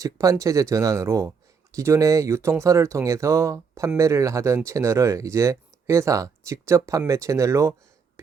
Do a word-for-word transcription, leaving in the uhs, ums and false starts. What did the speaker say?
직판체제 전환으로 기존의 유통사를 통해서 판매를 하던 채널을 이제 회사 직접 판매 채널로.